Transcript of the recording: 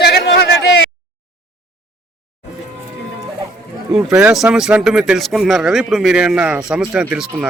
ఇప్పుడు ప్రజా సమస్యలు అంటూ మీరు తెలుసుకుంటున్నారు కదా, ఇప్పుడు మీరు ఏమన్నా సమస్యలు తెలుసుకున్నారు?